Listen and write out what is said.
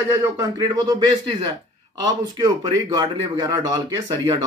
जाए जो कंक्रीट वो तो वेस्टेज है, आप उसके ऊपर ही गाडले वगैरह डाल के सरिया।